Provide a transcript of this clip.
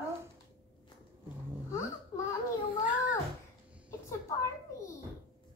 Mommy, look! It's a Barbie.